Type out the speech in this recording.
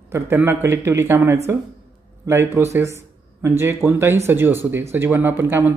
तर त्यांना कलेक्टिव्हली काय म्हणायचं? Life process. म्हणजे कोणताही सजीव असू दे, सजीवांना आपण काय म्हणतो?